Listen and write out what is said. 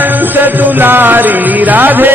Dulari Radhe.